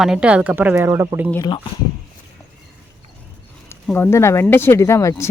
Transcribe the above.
பண்ணிவிட்டு அதுக்கப்புறம் வேரோட பிடுங்கிடலாம். இங்கே வந்து நான் வெண்டை செடி தான் வச்சேன்.